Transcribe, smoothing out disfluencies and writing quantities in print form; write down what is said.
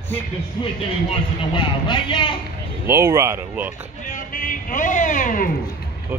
Hit the switch every once in a while, right, y'all? Lowrider look. You know what I mean? Oh!